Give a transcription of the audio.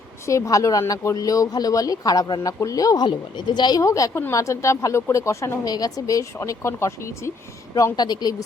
সে ভালো রান্না করলেও ভালো বলে, খারাপ রান্না করলেও ভালো বলে। তো যাই হোক, এখন মাটনটা ভালো করে কষানো হয়ে গেছে, বেশ অনেকক্ষণ কষিয়েছি, রঙটা দেখলেই।